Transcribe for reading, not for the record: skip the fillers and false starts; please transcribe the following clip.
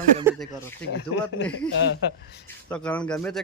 ગમે તે કરો, તે કીધું વાત નહીં તો કરણ ગમે તે.